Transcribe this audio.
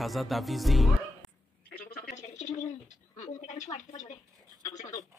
Casa da vizinha.